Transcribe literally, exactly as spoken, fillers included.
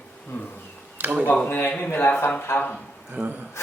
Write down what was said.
อืม เขาไม่ บอกเหนื่อยไม่มีเวลาฟังธรรม เออ